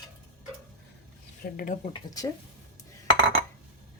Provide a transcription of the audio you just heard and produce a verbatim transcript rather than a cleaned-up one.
ஸ்ப்ரெட்டடாக போட்டுடுச்சு.